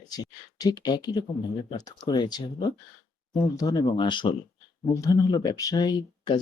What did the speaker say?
রয়েছে। ঠিক একই রকমভাবে পার্থক্য রয়েছে হলো মূলধন এবং আসল। মূলধন হলো ব্যবসায়িক কাজে।